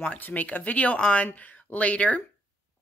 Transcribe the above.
Want to make a video on later.